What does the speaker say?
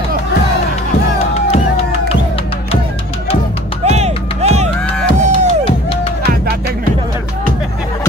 Andate en medio del.